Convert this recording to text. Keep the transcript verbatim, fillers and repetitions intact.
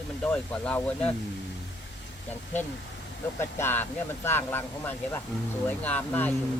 มันด้อยกว่าเราอะนะ อืม อย่างเช่นนกกระจาบเนี่ยมันสร้างรังของมันใช่ป่ะ อืม สวยงามน่าอยู่